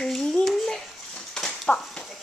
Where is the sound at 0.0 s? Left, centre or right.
Centre.